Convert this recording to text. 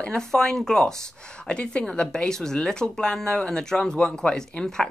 In a fine gloss. I did think that the bass was a little bland though, and the drums weren't quite as impactful.